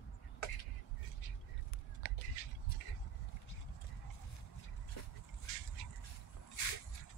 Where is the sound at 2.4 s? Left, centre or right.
Left.